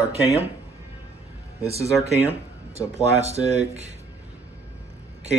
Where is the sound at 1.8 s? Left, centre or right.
Centre.